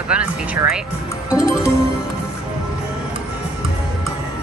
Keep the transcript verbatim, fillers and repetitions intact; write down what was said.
Bonus feature, right?